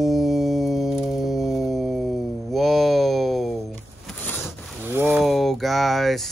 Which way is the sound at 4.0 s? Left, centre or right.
Centre.